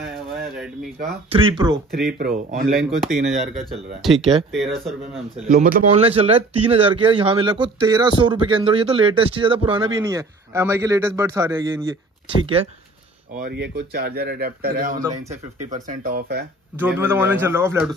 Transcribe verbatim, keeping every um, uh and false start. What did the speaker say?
आया हुआ है रेडमी का three pro. Three pro, online कुछ तीन हजार का चल रहा है। ठीक है। तेरह सौ रुपए में हमसे ले लो, मतलब ऑनलाइन चल रहा है तीन हजार के, यहाँ मिला आपको तेरह सौ रुपए के अंदर। ये तो लेटेस्ट ही, ज्यादा पुराना भी नहीं है। एम आई के लेटेस्ट बड्स आ रहे हैं ये। ठीक है। और ये कुछ चार्जर अडेप्टर है, ऑनलाइन से fifty percent of है। जो भी मतलब ऑनलाइन चल रहा होगा फ्लैट।